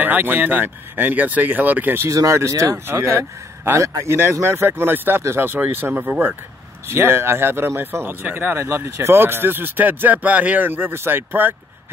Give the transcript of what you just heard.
Hi, Candy. Time. And you got to say hello to Candy. She's an artist, too. Okay. You know, as a matter of fact, when I stopped this, I'll show you some of her work. I have it on my phone. I'll check it out. I'd love to check it out. Folks, this was Ted Zepp out here in Riverside Park.